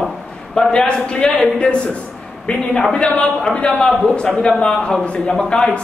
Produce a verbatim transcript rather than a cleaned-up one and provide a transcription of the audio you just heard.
But there's clear evidences. Been in Abhidhamma, Abhidhamma books, Abhidhamma, how to say, Yamaka.